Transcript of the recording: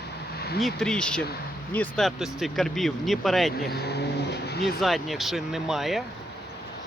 Ні тріщин, ні стертості карбів, ні передніх, ні задніх шин немає.